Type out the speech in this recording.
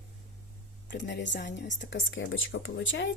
При нарізанні ось така скибочка виходить.